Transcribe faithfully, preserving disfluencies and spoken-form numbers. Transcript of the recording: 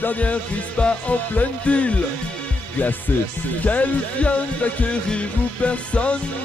Dernière isba en pleine ville, glacée, qu'elle vient d'acquérir où personne.